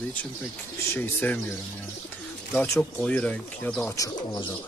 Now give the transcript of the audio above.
İçin pek şey sevmiyorum yani. Daha çok koyu renk ya da açık olacak.